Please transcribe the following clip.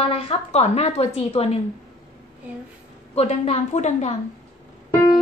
อะไรครับ ก่อนหน้าตัว G ตัวหนึ่ง F. กดดังๆ พูดดังๆ